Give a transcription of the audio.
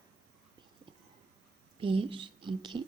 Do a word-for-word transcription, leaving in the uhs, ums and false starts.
bir, iki,